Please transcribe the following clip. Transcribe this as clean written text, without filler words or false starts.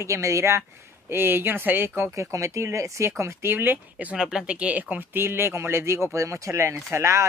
Que me dirá, yo no sabía que es comestible. Sí es comestible, es una planta que es comestible, como les digo, podemos echarla en ensalada.